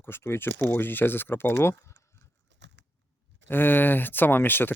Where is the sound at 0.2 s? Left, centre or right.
Left.